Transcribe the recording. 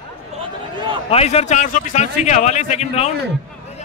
भाई सर 485 के हवाले सेकंड राउंड।